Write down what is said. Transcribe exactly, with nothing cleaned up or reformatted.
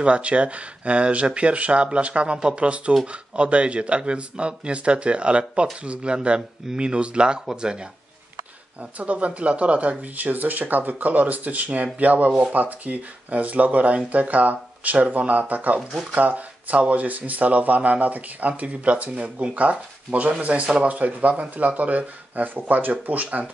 Używacie, że pierwsza blaszka Wam po prostu odejdzie, tak więc no niestety, ale pod tym względem minus dla chłodzenia. Co do wentylatora, to jak widzicie, jest dość ciekawy kolorystycznie, białe łopatki z logo Raynteka, czerwona taka obwódka, całość jest instalowana na takich antywibracyjnych gumkach. Możemy zainstalować tutaj dwa wentylatory w układzie push and